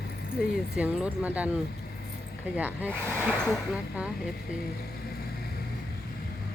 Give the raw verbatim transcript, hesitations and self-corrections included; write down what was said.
ได้ยินเสียงรถมาดัน ขยะให้พี่คุกนะคะ เอฟ ซี.